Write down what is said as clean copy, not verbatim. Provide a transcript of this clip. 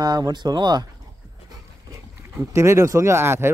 Muốn xuống lắm rồi. Tìm thấy đường xuống chưa? À thấy.